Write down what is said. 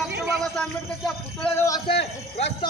Doctor Babasaheb आंबेडकरच्या पुतळ्याजवळ असे रस्ता.